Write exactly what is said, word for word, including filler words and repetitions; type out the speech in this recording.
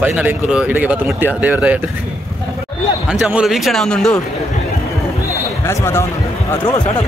Final ಎಂಕುಲು ಇಡಗೆ ಬತ್ತು ಮುಟ್ಟಿಯ ದೇವರ ದಯಟ್. ಅಂಚ ಮೂಲ ವೀಕ್ಷಣೆ ಒಂದುಂಡು, ಮ್ಯಾಚ್ ಮಾತಾ ಒಂದುಂಡು. ಆ ಥ್ರೋ ಸ್ಟಾರ್ಟ್.